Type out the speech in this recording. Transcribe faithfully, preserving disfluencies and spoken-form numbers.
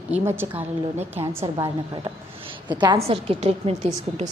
ఈ మధ్య కాలంలోనే క్యాన్సర్ బారిన పడటం, ఇక క్యాన్సర్కి ట్రీట్మెంట్ తీసుకుంటూ.